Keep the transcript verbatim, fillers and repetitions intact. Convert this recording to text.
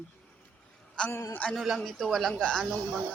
Ang ano lang nito, walang gaanong mga.